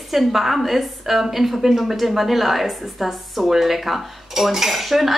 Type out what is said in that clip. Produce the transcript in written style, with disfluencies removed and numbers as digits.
Bisschen warm ist, in Verbindung mit dem Vanilleeis, ist das so lecker. Und ja, schön.